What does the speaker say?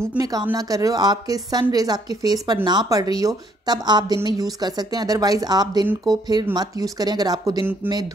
धूप में काम ना कर रहे हो, आपके सन रेज आपके फेस पर ना पड़ रही हो, तब आप दिन में यूज़ कर सकते हैं। अदरवाइज़ आप दिन को फिर मत यूज़ करें अगर आपको दिन में।